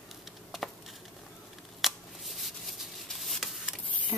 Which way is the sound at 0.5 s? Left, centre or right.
Centre.